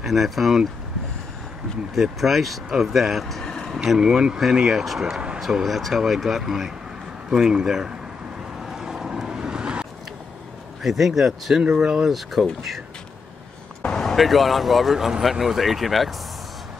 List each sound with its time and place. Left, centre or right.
0.0 s speech: centre
2.0 s speech: centre
3.4 s a sound: centre
3.7 s speech: centre
5.0 s speech: centre
5.4 s speech: centre
8.5 s vehicle: centre
10.8 s speech: centre
12.1 s speech: centre
13.9 s speech: centre